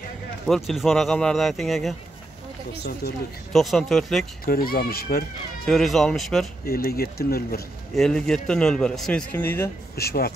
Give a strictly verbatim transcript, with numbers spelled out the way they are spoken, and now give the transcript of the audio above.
Bo'l, telefon raqamlarini ayting aka. To'qson to'rtlik. To'qson to'rtlik. To'rt yuz oltmish bir. To'rt yuz oltmish bir. Ellik yetti nol bir. Ellik yetti nol bir. Ismingiz kim deydi? Xushvaqt.